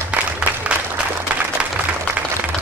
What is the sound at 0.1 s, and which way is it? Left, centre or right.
Applause, right.